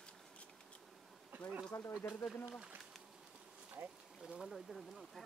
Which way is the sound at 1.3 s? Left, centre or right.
Right.